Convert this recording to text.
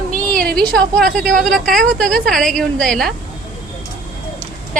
मी एरवी शॉपवर असते तेव्हा तुला काय होतं ग साड्या घेऊन जायला?